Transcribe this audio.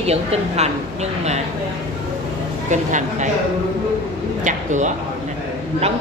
Dựng kinh thành nhưng mà kinh thành phải chặt cửa, đóng.